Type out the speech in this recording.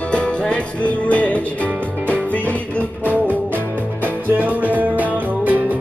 Tax the rich, feed the poor, till there are no.